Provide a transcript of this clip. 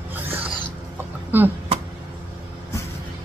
Ừ.